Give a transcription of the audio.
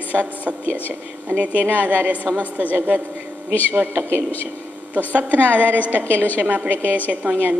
સત સત્ય છે અને તેના આધારે સમસ્ત જગત, વિશ્વ ટકેલું છે. તો સતના આધારે જ ટકેલું છે એમ આપણે કહીએ છીએ. તો અહીંયા.